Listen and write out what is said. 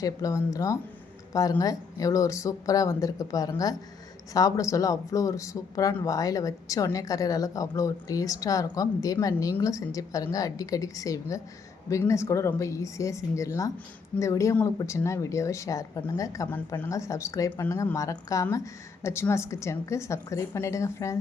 ஷேப்பில் வந்துடும். பாருங்கள், எவ்வளோ ஒரு சூப்பராக வந்திருக்கு பாருங்கள். சாப்பிட சொல்ல அவ்வளோ ஒரு சூப்பரான, வாயில் வச்ச உடனே கரையிற அளவுக்கு அவ்வளோ ஒரு டேஸ்ட்டாக இருக்கும். இதே மாதிரி நீங்களும் செஞ்சு பாருங்கள். அடிக்கடிக்கு செய்வீங்க. பிகினர்ஸ் கூட ரொம்ப ஈஸியாக செஞ்சிடலாம். இந்த வீடியோ உங்களுக்கு பிடிச்சிருந்தா வீடியோவை ஷேர் பண்ணுங்கள், கமெண்ட் பண்ணுங்கள், சப்ஸ்கிரைப் பண்ணுங்கள். மறக்காமல் லட்சுமாஸ் கிச்சனுக்கு சப்ஸ்கிரைப் பண்ணிவிடுங்க ஃப்ரெண்ட்ஸ்.